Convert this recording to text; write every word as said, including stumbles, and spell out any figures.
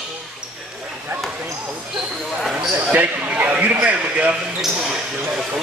Thank you, Miguel. You the man, Miguel.